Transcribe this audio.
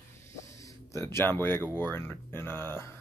That John Boyega wore in